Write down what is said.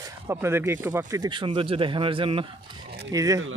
আপনাদেরকে একটু প্রাকৃতিক সৌন্দর্য দেখানোর জন্য। এই যে।